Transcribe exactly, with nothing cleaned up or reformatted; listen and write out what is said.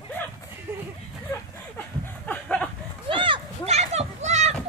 Kako plavo!